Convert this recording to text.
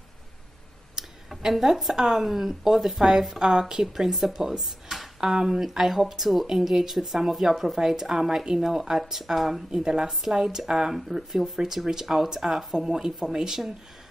And that's all the five key principles. I hope to engage with some of you. I'll provide my email in the last slide. Feel free to reach out for more information.